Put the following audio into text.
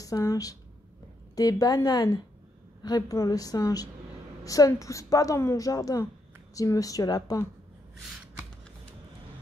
Singe. Des bananes, répond le singe. Ça ne pousse pas dans mon jardin, dit Monsieur Lapin.